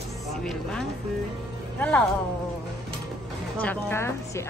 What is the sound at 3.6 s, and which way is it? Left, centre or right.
Speech, centre.